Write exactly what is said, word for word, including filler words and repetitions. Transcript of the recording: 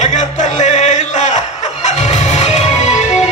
ಜಗತ್ತಲ್ಲೇ ಇಲ್ಲ.